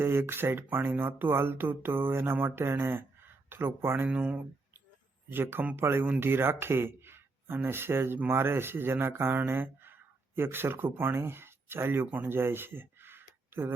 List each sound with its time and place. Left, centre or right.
0.0 s speech: right